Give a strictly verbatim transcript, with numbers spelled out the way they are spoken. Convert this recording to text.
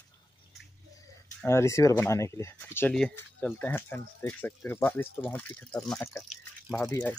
Receiver बनाने के लिए। तो चलिए चलते हैं फ्रेंड्स। देख सकते हो बारिश तो बहुत ही खतरनाक है। भाभी आई।